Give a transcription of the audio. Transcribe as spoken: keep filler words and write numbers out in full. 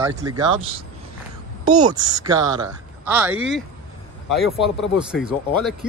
Light ligados. Putz, cara, aí, aí eu falo pra vocês, ó, olha que